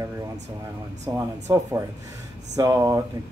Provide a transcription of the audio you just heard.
every once in a while, and so on and so forth. So